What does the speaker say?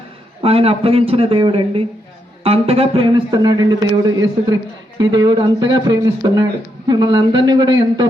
ఆయన అప్పగించిన దేవుడు అండి. అంతగా ప్రేమిస్తున్నాడండి దేవుడు యేసుక్రీస్తు. ఈ దేవుడు అంతగా ప్రేమిస్తున్నాడు మిమ్మల్ని అందరినీ కూడా ఎంతో.